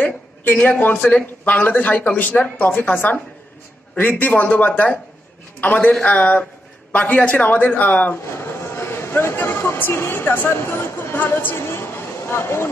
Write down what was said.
Kenya consulate, Bangladesh high commissioner Taufiq Hasan, Riddhi Bandyopadhyay, আমাদের বাকি আছেন আমাদের। প্রমিতকে আমি খুব চিনি, তাসানকেও খুব ভালো চিনি। ও।